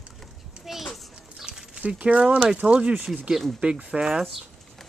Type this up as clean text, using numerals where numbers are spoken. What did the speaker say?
Please. See, Carolyn, I told you she's getting big fast.